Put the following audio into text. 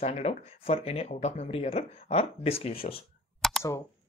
Standard out for any out of memory error or disk issues. So